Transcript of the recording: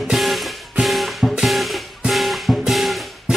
(no speech)